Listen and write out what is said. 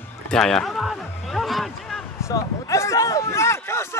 Det har jeg.